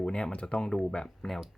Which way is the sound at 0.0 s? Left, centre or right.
Left.